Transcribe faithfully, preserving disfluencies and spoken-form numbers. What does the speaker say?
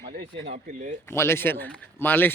Malaysian apple. Malaysian Malaysian.